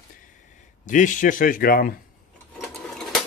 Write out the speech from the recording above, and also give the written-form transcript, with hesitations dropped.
206 gram.